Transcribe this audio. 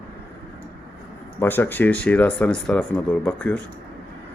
Başakşehir Şehir Hastanesi tarafına doğru bakıyor.